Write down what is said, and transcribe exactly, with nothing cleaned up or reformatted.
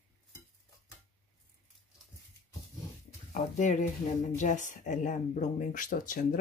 A deri në mëngjes e lëm brumin kështu të qëndrojë.